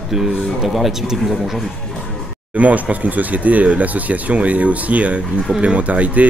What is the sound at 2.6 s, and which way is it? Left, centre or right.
Speech, right.